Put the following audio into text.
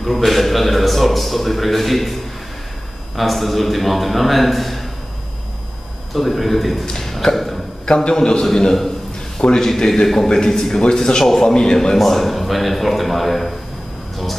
Grupele, tragere la sorți, totul e pregătit. Astăzi ultimul antrenament, totul e pregătit. Așteptăm. Cam de unde o să vină colegii tăi de competiții? Că voi sunteți așa o familie mai mare. O familie foarte mare. Sunt.